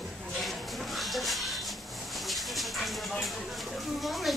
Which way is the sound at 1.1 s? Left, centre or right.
Centre.